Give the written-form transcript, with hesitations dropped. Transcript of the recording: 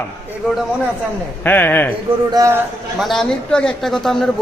এই গরুটা মনে আছে আপনার? হ্যাঁ হ্যাঁ। এই গরুটা মানে আমি একটু আগে একটা কথা আপনার।